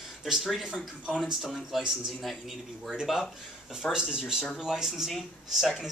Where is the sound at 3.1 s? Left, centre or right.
Centre.